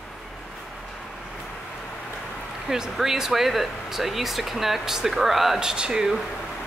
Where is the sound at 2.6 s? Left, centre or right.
Centre.